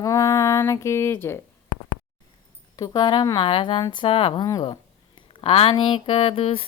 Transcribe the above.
भगवान की जय. तुकाराम महाराजांचा अभंग. अनेक.